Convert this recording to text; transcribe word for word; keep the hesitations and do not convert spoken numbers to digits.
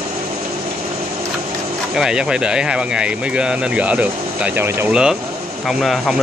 Cái này chắc phải để hai ba ngày mới nên gỡ được, tại chậu này chậu lớn, không không.